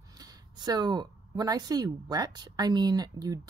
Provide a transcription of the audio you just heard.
So when I say wet, I mean you